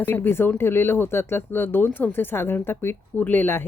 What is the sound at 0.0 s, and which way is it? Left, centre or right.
Speech, left.